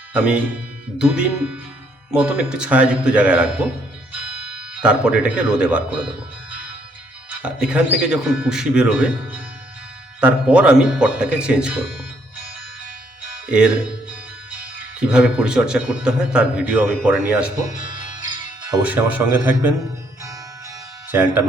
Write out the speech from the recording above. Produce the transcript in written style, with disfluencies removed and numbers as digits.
আমি দুদিন মতন একটু ছায়াযুক্ত জায়গায় রাখবো, তারপরে এটাকে রোদে বার করে দেবো। আর এখান থেকে যখন কুশি বেরোবে তারপর আমি পটটাকে চেঞ্জ করব। এর কিভাবে পরিচর্যা করতে হয় তার ভিডিও আমি পরে নিয়ে আসবো। অবশ্যই আমার সঙ্গে থাকবেন। চ্যানেলটা।